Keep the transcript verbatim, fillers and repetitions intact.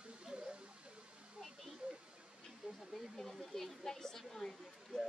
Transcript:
There's a baby monkey that's separated.